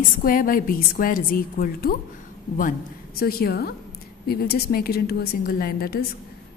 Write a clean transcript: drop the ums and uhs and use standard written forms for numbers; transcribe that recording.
Square by b square is equal to 1. So here we will just make it into a single line, that is